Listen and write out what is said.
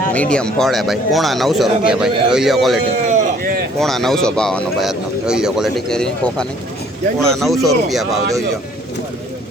Medium ફળ હે ભાઈ, 875 રૂપિયા ભાઈ. જોઈ લો ક્વોલિટી, 875 ભાવ આનો ભાઈ આજનો. જોઈ લો ક્વોલિટી કેરી ખોખાની, 875 રૂપિયા ભાવ, જોઈ લો.